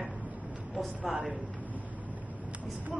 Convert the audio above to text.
ostvarili. Iz puno